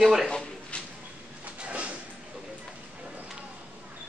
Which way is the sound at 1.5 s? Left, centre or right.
Right.